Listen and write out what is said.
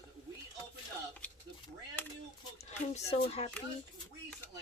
We opened up the brand new Pokemon I'm so happy. Just recently.